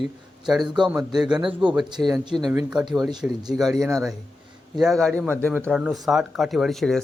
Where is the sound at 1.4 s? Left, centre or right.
Right.